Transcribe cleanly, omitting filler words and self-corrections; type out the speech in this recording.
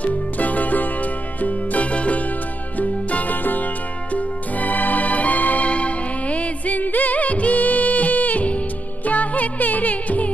जिंदगी क्या है तेरे।